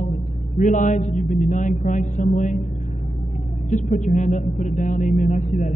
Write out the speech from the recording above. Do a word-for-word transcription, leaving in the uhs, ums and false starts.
Realize that you've been denying Christ some way? Just put your hand up and put it down. Amen. I see that.